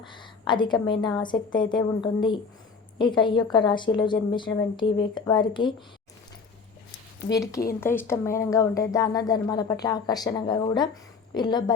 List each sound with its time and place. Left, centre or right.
0.0 s a woman's voice: centre
7.3 s a woman's voice: centre